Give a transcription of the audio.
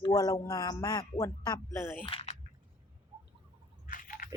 วัวเรางามมากอ้วนตับเลย